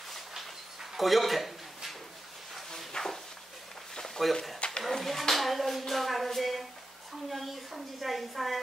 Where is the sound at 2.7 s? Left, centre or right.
Centre.